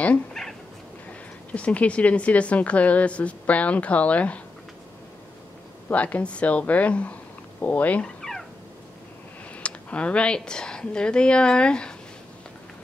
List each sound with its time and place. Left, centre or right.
0.3 s a sound: centre
1.5 s a woman's voice: centre
5.9 s a woman's voice: centre
7.6 s turkey: centre
8.2 s cat: centre
9.6 s speech: centre